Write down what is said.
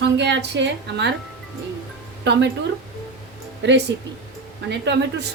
সঙ্গে আছে আমার এই টমেটোর রেসিপি, মানে টমেটোর।